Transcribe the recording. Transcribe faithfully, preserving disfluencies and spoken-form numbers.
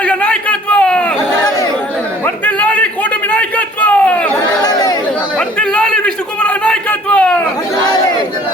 నాయకత్వం వర్ధిల్లాలి, కూటమి నాయకత్వం వర్ధిల్లాలి, విష్ణుకుమార్ నాయకత్వం.